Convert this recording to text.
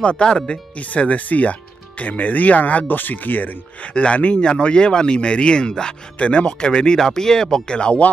Tarde y se decía: que me digan algo si quieren. La niña no lleva ni merienda. Tenemos que venir a pie porque la guagua.